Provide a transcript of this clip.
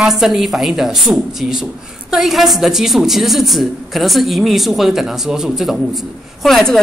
生理反应的素激素。那一开始的激素其实是指可能是胰泌素或者胆囊收缩素这种物质，后来这个。